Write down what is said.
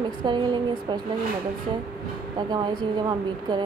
Mix करेंगे लेंगे spatula की मदद से, ताकि हमारी चीनी जब हम बीट करें।